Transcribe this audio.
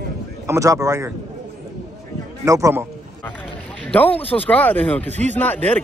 I'm gonna drop it right here. No promo. Don't subscribe to him because he's not dedicated.